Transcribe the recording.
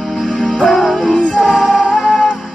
But you said.